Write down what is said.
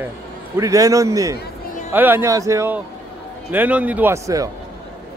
우리 렌 언니. 아유, 안녕하세요. 렌 언니도 왔어요.